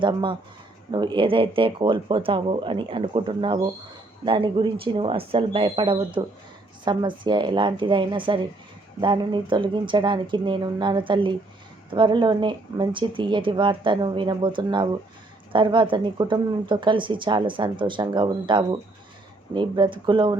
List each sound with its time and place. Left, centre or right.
0.0 s speech: right